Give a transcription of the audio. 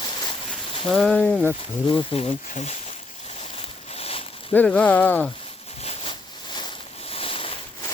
아이, 나 더러워서 원 참. 내려가.